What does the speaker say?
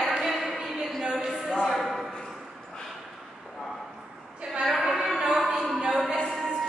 I don't know if he even notices your. Tim, I don't even know if he notices.